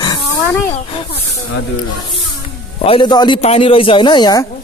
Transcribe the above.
हजुर। अहिले त अलिक पानी रहेछ होइन यहाँ?